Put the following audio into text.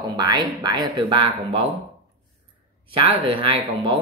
Còn 7, 7 trừ 3 còn 4. 6 trừ 2 còn 4.